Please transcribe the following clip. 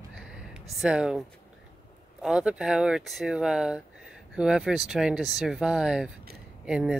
So, all the power to whoever's trying to survive in this.